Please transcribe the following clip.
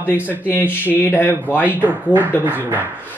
देख सकते हैं शेड है वाइट और कोड 001।